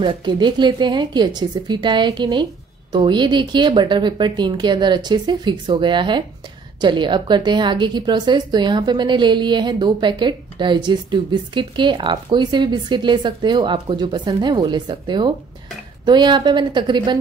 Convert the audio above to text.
रख के देख लेते हैं कि अच्छे से फिट आया है कि नहीं। तो ये देखिए, butter paper tin के अंदर अच्छे से फिक्स हो गया है। चलिए अब करते हैं आगे की प्रोसेस। तो यहाँ पे मैंने ले लिए हैं 2 packet digestive biscuit के। आप कोई से भी बिस्किट ले सकते हो, आपको जो पसंद है वो ले सकते हो। तो यहाँ पे मैंने तकरीबन